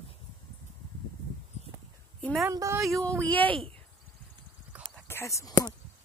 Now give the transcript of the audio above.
Remember, you what we ate. God, that cat's on.